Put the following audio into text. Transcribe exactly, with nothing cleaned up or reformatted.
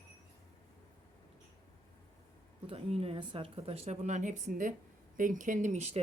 Bu da iğne oyası arkadaşlar. Bunların hepsinde ben kendim işledim.